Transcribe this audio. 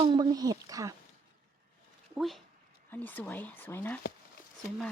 องเบิ่งเห็ดค่ะ อุ้ย อันนี้สวย สวยนะ สวยมาก